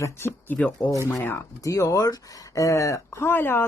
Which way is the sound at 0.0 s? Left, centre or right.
Left.